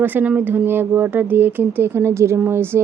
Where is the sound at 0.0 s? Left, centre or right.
Right.